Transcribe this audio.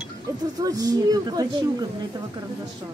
Это точилка. Нет, это точилка для этого карандаша.